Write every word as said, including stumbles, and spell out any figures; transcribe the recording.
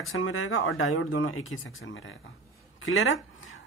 Section में रहेगा और डायोड दोनों एक ही सेक्शन में रहेगा। क्लियर है?